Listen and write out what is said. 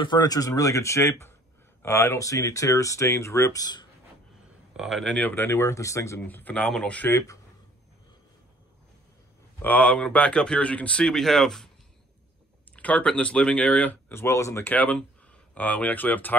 The furniture's in really good shape. I don't see any tears, stains, rips, in any of it anywhere. This thing's in phenomenal shape. I'm going to back up here. As you can see, we have carpet in this living area as well as in the cabin. We actually have